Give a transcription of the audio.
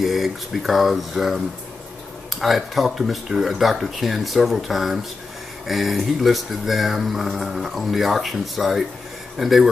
Eggs because I had talked to Dr. Chen several times, and he listed them on the auction site, and they were